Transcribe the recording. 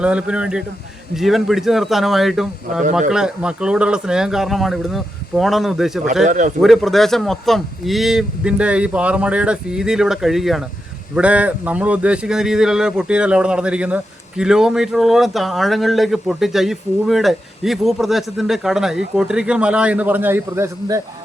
നിലനിൽപ്പിന് വേണ്ടിയിട്ടും ജീവൻ പിടിച്ചു നിർത്താനുമായിട്ടും മക്കളോടുള്ള സ്നേഹം കാരണമാണ് ഇവിടുന്ന് പോകണമെന്ന് ഉദ്ദേശിച്ചത്. പക്ഷേ ഒരു പ്രദേശം മൊത്തം ഈ പാറമടയുടെ ഭീതിയിൽ ഇവിടെ കഴിയുകയാണ്. ഇവിടെ നമ്മൾ ഉദ്ദേശിക്കുന്ന രീതിയിലുള്ള പൊട്ടിയിലല്ല അവിടെ നടന്നിരിക്കുന്നത്. കിലോമീറ്ററുകളോളം ആഴങ്ങളിലേക്ക് പൊട്ടിച്ച ഈ ഭൂമിയുടെ, ഈ ഭൂപ്രദേശത്തിന്റെ ഘടന, ഈ കോട്ടിരിക്കൽ മല എന്ന് പറഞ്ഞ ഈ പ്രദേശത്തിന്റെ